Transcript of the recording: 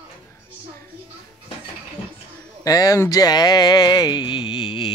MJ!